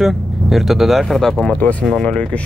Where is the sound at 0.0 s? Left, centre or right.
Centre.